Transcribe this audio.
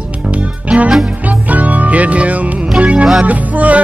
Hit him like a